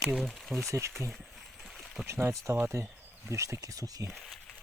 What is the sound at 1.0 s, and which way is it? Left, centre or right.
Speech, right.